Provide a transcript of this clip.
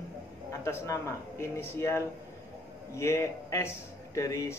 Atas nama inisial YS dari